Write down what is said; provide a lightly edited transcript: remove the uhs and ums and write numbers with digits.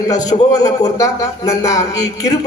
ಶುಭವನ್ನ ಕೋರ್ತಾ ನನ್ನ ಈ ಕಿರು.